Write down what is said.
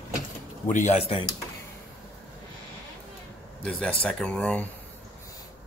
What do you guys think? This is that second room.